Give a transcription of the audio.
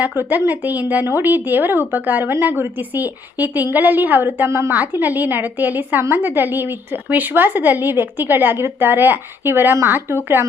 ಕೃತಜ್ಞತೆಯಿಂದ ನೋಡಿ ದೇವರ ಉಪಕಾರವನ್ನು ಗುರುತಿಸಿ. ಈ ತಿಂಗಳಲ್ಲಿ ಅವರು ತಮ್ಮ ಮಾತಿನಲ್ಲಿ, ನಡತೆಯಲ್ಲಿ, ಸಂಬಂಧದಲ್ಲಿ, ವಿಶ್ವಾಸದಲ್ಲಿ ವ್ಯಕ್ತಿಗಳಾಗಿರುತ್ತಾರೆ. ಇವರ ಮಾತು ಕ್ರಮ.